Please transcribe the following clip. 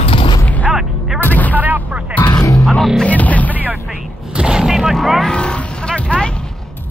Alex, everything cut out for a second. I lost the headset video feed. Can you see my drone? Is it okay?